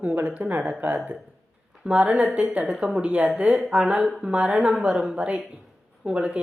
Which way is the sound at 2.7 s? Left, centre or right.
Centre.